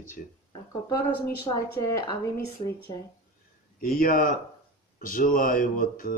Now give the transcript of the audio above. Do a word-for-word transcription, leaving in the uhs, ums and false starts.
Ako porozmýšľajte a vymyslite. И я желаю вот.